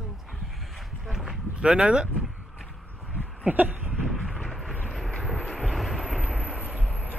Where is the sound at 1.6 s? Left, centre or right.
Right.